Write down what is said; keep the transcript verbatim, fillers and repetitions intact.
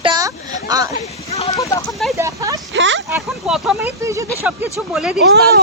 হ্যাঁ, এখন প্রথমেই তুই যদি সবকিছু বলে দিস.